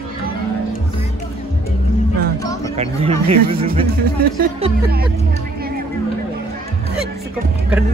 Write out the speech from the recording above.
हाँ। पकड़ने नहीं। इसको पकड़ने।